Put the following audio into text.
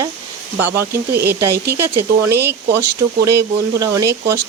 বাবা কিন্তু এটাই, ঠিক আছে। তো অনেক কষ্ট করে বন্ধুরা, অনেক কষ্ট।